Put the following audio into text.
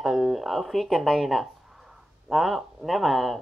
Từ ở phía trên đây nè. Đó, nếu mà.